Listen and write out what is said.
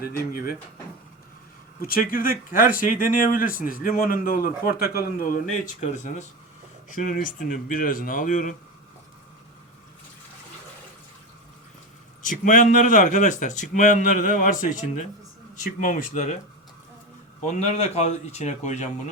Dediğim gibi. Bu çekirdek her şeyi deneyebilirsiniz. Limonun da olur, portakalın da olur. Neyi çıkarırsanız. Şunun üstünü birazını alıyorum. Çıkmayanları da arkadaşlar, çıkmayanları da varsa içinde, çıkmamışları, onları da içine koyacağım bunu.